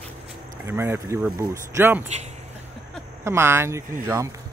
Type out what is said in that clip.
You might have to give her a boost. Jump! Come on, you can jump.